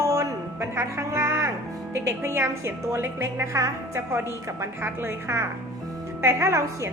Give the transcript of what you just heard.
นบรรทัดข้างล่าง เด็กๆพยายามเขียนตัวเล็กๆนะคะ จะพอดีกับบรรทัดเลยค่ะ แต่ถ้าเราเขียน